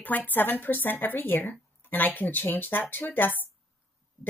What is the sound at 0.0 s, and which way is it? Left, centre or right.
Speech, left.